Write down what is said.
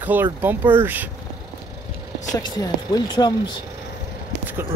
Coloured bumpers, 16-inch wheel trims. It's got